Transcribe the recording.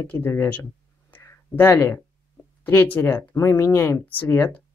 Накида вяжем. Далее, третий ряд. Мы меняем цвет.